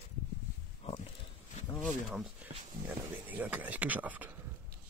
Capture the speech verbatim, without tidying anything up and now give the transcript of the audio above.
Aber wir haben es mehr oder weniger gleich geschafft.